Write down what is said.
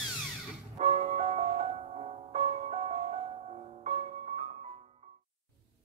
(no speech)